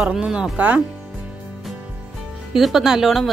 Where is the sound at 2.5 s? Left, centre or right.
Centre.